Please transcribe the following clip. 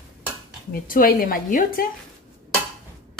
Nimetoa ile maji yote.